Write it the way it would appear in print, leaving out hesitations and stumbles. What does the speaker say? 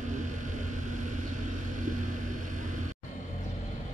(no speech)